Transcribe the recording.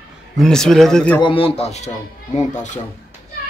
بالنسبة لهذا ديال هو مونتاج، تا هو مونتاج تا هو.